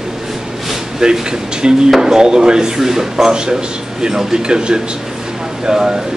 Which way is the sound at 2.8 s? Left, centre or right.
Centre.